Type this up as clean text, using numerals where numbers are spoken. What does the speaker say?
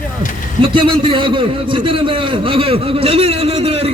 ಮುಖ್ಯಮಂತ್ರಿ ಹಾಗೂ ಸಿದ್ದರಾಮಯ್ಯ ಹಾಗೂ ಜಮೀರ್ ಅಹಮದ್ ಅವರಿಗೆ.